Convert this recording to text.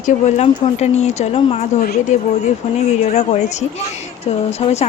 বললাম ফোনটা নিয়ে চলো, মা ধরবে, দিয়ে বৌদির ফোনে ভিডিওটা করেছি। তো সবাই।